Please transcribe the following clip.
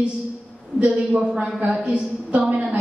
Is the lingua franca, is dominant.